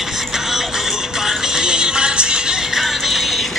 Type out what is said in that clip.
तालको पानी मान्छेले खाने।